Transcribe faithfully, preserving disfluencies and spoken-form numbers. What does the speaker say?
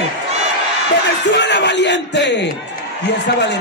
Venezuela valiente. Y esa valentía.